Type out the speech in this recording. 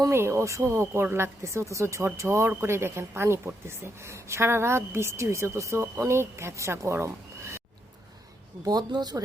অসহ্যকর লাগতেছে, অথচ ঝরঝর করে দেখেন পানি পড়তেছে। সারা রাত বৃষ্টি হয়েছে, অথচ অনেক ভ্যাবসা গরম। বদনজর।